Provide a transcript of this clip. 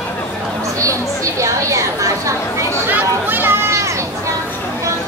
皮影戏表演马上开始了。